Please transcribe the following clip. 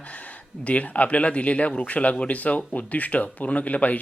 आपल्याला दिलेल्या वृक्ष लागवडीचं उद्दिष्ट पूर्ण केलं पाहिजे.